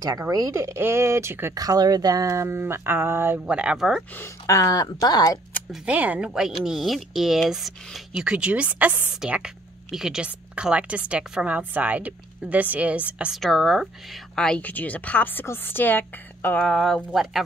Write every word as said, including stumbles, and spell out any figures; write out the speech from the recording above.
Decorate it. You could color them, uh, whatever. Uh, but then what you need is you could use a stick. You could just collect a stick from outside. This is a stirrer. Uh, you could use a popsicle stick, uh, whatever.